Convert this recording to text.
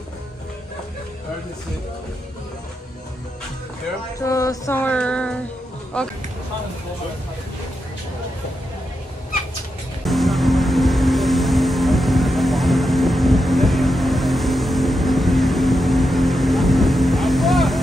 Just somewhere. Okay.